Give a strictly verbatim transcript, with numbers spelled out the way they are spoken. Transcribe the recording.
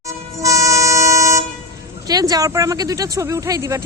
Train যাওয়ার পর আমাকে দুইটা ছবি উঠাই দিবা।